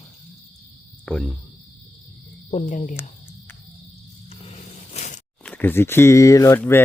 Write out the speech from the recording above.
ป่น ป่นอย่างเดียว ก็สิขี่รถแว